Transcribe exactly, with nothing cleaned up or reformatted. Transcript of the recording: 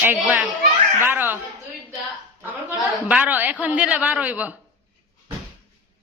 একবার বারো বারো, এখন দিলে বারো হইব।